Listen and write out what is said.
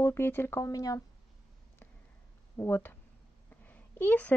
Полупетелька у меня. Вот. И с